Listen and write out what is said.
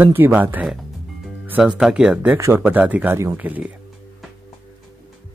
की बात है संस्था के अध्यक्ष और पदाधिकारियों के लिए।